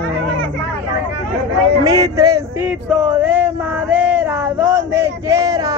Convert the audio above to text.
Mi trencito de madera, donde quiera.